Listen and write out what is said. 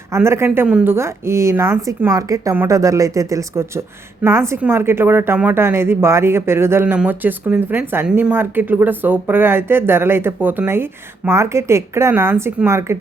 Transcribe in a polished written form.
అందరికంటే ముందుగా ఈ నాసిక్ మార్కెట్ టమాటా ధరలు అయితే తెలుసుకోవచ్చు. నాసిక్ మార్కెట్లో కూడా టమాటా అనేది భారీగా పెరుగుదల నమోదు చేసుకునింది ఫ్రెండ్స్. అన్ని మార్కెట్లు కూడా సూపర్గా అయితే ధరలు అయితే పోతున్నాయి. మార్కెట్ ఎక్కడ నాసిక్ మార్కెట్.